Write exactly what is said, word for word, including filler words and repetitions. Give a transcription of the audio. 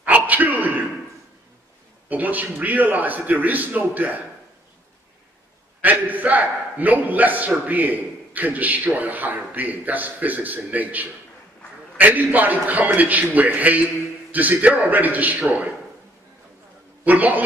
I'll kill you. But once you realize that there is no death, and in fact, no lesser being can destroy a higher being. That's physics in nature. Anybody coming at you with hate, deceit, they're already destroyed. What Martin